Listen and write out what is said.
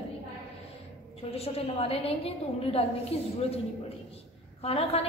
छोटे छोटे नवाले लेंगे तो उंगली डालने की ज़रूरत ही नहीं पड़ेगी। खाना खाने।